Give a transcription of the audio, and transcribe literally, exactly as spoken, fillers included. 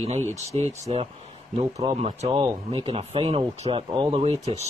United States there. No problem at all. Making a fine old trip all the way to